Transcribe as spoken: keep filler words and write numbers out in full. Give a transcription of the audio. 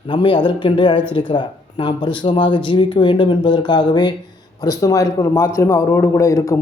நம்மை அதற்கென்றே அழைத்திருக்கிறார். நாம் பரிசுத்தமாக ஜீவிக்க வேண்டும் என்பதற்காகவே பரிசுத்தமாக இருக்கிற மாத்திரமே அவரோடு கூட இருக்க.